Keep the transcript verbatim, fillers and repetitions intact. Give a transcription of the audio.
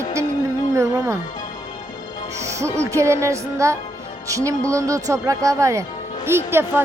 Ettiniz mi bilmiyorum ama şu ülkelerin arasında Çin'in bulunduğu topraklar var ya, ilk defa.